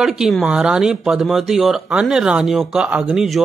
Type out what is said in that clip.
की महारानी पद्मावती और अन्य रानियों का अग्नि।